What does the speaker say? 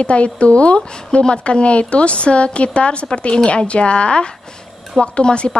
Kita itu lumatkannya itu sekitar seperti ini aja. Waktu masih